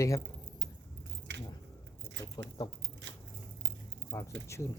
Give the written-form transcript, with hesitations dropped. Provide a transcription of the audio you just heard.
ครับ ฝนตก ความสดชื่น